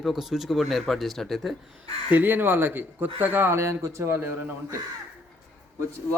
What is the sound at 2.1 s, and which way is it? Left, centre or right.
Speech, right.